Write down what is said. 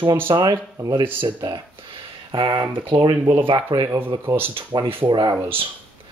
To one side and let it sit there. The chlorine will evaporate over the course of 24 hours.